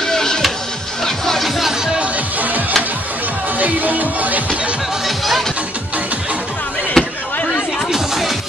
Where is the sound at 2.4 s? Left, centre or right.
Right.